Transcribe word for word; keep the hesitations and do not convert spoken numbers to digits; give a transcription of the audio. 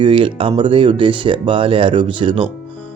വീഡിയോയിൽ അമൃതയെ ഉദ്ദേശിച്ച് ബാല ആരോപിച്ചിരുന്നു.